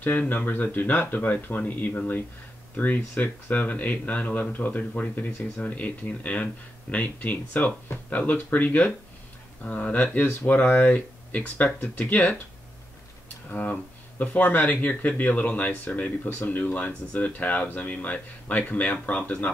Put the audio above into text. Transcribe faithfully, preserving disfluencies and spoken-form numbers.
ten. Numbers that do not divide twenty evenly, three, six, seven, eight, nine, eleven, twelve, thirteen, fourteen, fifteen, sixteen, seventeen, eighteen, and nineteen. So that looks pretty good. Uh, that is what I expected to get. Um, the formatting here could be a little nicer. Maybe put some new lines instead of tabs. I mean, my, my command prompt is not